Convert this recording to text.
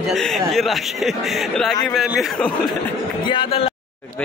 ये राखी पहन के।